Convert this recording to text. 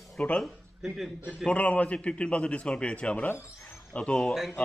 Total আমরা 15% discount পেয়েছি আমরা। তো।